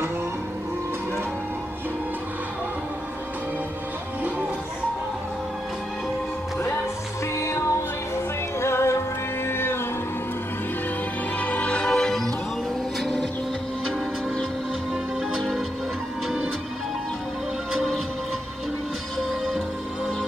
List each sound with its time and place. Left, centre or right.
8.5 s music: left
11.3 s music: left
11.9 s music: centre
17.7 s music: centre
19.1 s music: centre